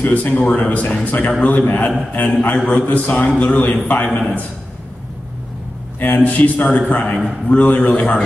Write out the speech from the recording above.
To a single word I was saying, so I got really mad, and I wrote this song literally in 5 minutes. And she started crying really, really hard.